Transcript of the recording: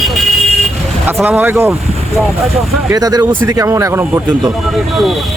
আসসালামু আলাইকুম। ক্রেতাদের উপস্থিতি কেমন এখনো পর্যন্ত?